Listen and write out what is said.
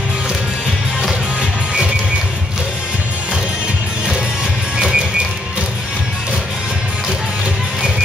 (no speech)